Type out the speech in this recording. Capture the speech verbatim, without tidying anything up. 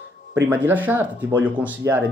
Prima di lasciarti ti voglio consigliare